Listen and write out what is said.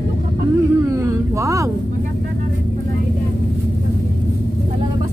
Wow. Maganda na rin pala. Lalabas.